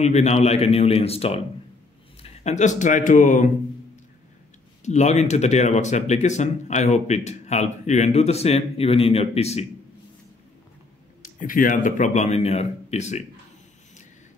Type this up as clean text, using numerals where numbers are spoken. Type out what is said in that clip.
Will be now like a newly installed. And just try to log into the TeraBox application. I hope it helps. You can do the same even in your PC if you have the problem in your PC.